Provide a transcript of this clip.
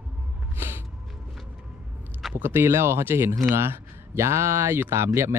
ປົກກະຕິແລ້ວເຮົາຈະເຫັນເຮືອຍ້າຍຢູ່ຕາມລຽບແມ່